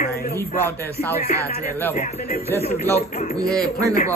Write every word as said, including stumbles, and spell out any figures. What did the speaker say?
Man, he brought that South Side to that level. Just as local, we had plenty of.